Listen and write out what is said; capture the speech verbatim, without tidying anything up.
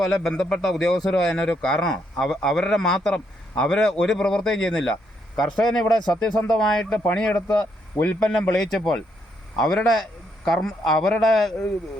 അല്ല ബന്ധപ്പെട്ട ഉദ്യോഗസ്ഥരോ അതിനൊരു കാരണമാണ്. അവ അവരുടെ മാത്രം അവർ ഒരു പ്രവൃത്തിയും ചെയ്യുന്നില്ല. കർഷകനിവിടെ സത്യസന്ധമായിട്ട് പണിയെടുത്ത് ഉൽപ്പന്നം വിളയിച്ചപ്പോൾ അവരുടെ കർമ്മ അവരുടെ.